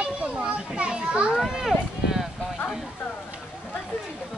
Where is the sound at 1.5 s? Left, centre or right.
Centre.